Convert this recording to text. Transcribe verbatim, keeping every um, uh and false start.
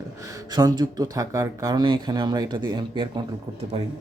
সংযুক্ত থাকার কারণে এখানে আমরা এটা দিয়ে অ্যাম্পিয়ার কন্ট্রোল করতে পারি।